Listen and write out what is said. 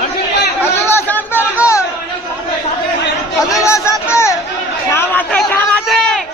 अर्जुन भाई साथ में रखो, अर्जुन भाई साथ में। क्या बात है, क्या बात है।